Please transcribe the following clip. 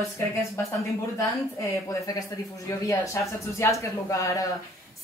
Crec que és bastant important poder fer aquesta difusió via xarxes socials, que és el que ara.